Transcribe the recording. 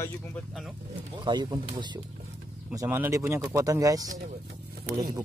Kayu pun anu, Kayu pun tembus, cuk. Macam mana dia punya kekuatan, guys? Boleh dibuka.